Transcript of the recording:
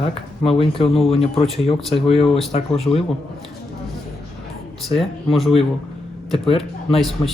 Так, маленьке оновлення про чайок, це виявилось так важливо. Це можливо. Тепер найсмачніший.